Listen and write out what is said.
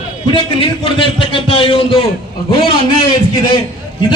ಕುಡಿಯಕ್ಕೆ ನೀರು ಕೊಡದೇ ಇರ್ತಕ್ಕಂಥ ಈ ಒಂದು ಘೋರ ಅನ್ಯಾಯ ಎಸಗಿದೆ.